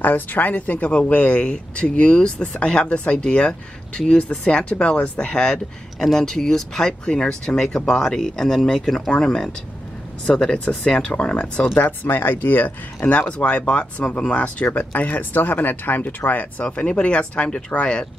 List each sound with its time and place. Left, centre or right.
0.0 s speech: left; by 11.6 s centre
11.6 s speech: left
16.6 s speech: left